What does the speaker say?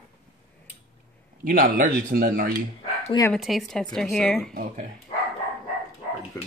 You're not allergic to nothing, are you? We have a taste tester here. Okay.